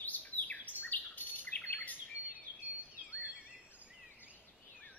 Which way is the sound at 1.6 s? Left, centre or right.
Left.